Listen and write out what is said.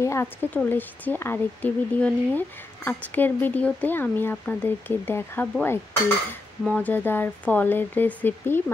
আজকে চলে এসেছি আরেকটি ভিডিও নিয়ে। আজকের ভিডিওতে আমি আপনাদেরকে দেখাবো একটি মজাদার ফলের রেসিপি।